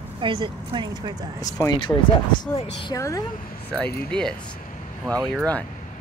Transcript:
Or is it pointing towards us? It's pointing towards us. Will it show them? So I do this while we run.